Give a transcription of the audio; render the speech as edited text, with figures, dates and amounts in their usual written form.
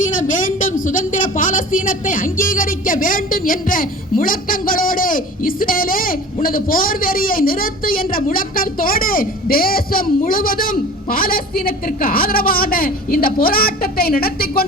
வேண்டும், சுதந்திர பாலஸ்தீனத்தை அங்கீகரிக்க வேண்டும் என்ற முழக்கங்களோடு, இஸ்ரேலே உனது போர் வெறியை நிறுத்து என்ற முழக்கத்தோடு தேசம் முழுவதும் பாலஸ்தீனத்திற்கு ஆதரவான இந்த போராட்டத்தை நடத்தி.